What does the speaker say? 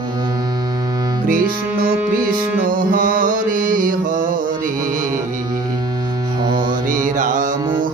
Krishna Krishna Hare Hare, Hare Ram.